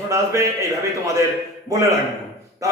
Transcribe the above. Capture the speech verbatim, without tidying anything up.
আসবে, এইভাবেই তোমাদের বলে রাখবো।